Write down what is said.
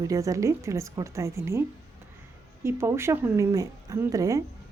ವಿಡಿಯೋದಲ್ಲಿ ತಿಳಿಸ್ಕೊಡ್ತಾ ಇದ್ದೀನಿ. ಈ ಪೌಷ ಹುಣ್ಣಿಮೆ ಅಂದರೆ